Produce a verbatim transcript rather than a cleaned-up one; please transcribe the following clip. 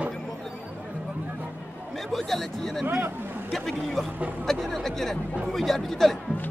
Ñun moom la ñu moom la ñu Mais boo jàllee ci yeneen mbir yi, gerte gi ñuy wax ak yeneen ak yeneen, fu muy jaar du ci tali.